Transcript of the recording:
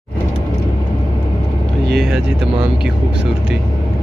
ये है जी दमाम की खूबसूरती।